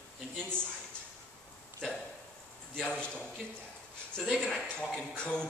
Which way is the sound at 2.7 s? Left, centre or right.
Centre.